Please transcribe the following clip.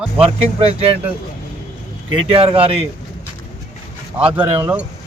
Working president KTR గారి ఆధ్వర్యంలో.